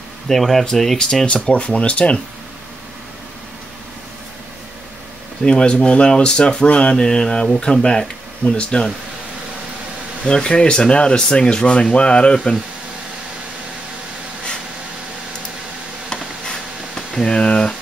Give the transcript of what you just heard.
They would have to extend support for Windows 10. So anyways, I'm going to let all this stuff run, and we'll come back when it's done. Okay, so now this thing is running wide open. And